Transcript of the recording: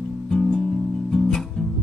(no speech)